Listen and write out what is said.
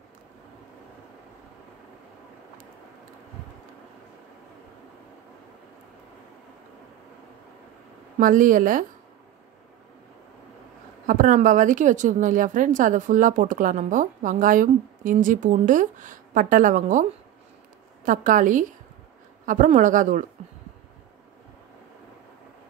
மல்லி இலை, அப்புறம் நம்ம வதக்கி வச்சுருந்தோம் இல்லையா ஃப்ரெண்ட்ஸ், அதை ஃபுல்லாக போட்டுக்கலாம். நம்ம வெங்காயம், இஞ்சி பூண்டு, பட்டை லவங்கம், தக்காளி, அப்புறம் மிளகாத்தூள்.